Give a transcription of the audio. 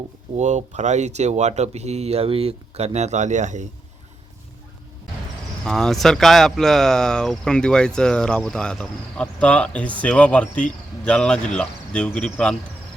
व फराळीचे वाटपही यावेळी करण्यात आले आहे. सर, काय आपलं उपक्रम दिवाळीचं राबवत आहात आपण? आत्ता हे सेवा भारती जालना जिल्हा देवगिरी प्रांत.